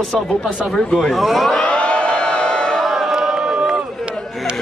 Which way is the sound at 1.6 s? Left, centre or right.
Left.